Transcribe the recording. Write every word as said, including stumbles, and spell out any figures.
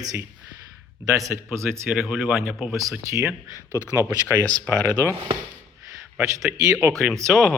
десять позицій регулювання по висоті. Тут кнопочка є спереду. Бачите, і окрім цього,